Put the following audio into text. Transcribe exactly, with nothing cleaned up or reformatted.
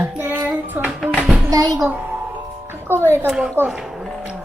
네, 저도. 나 이거 한꺼번에 다 먹어.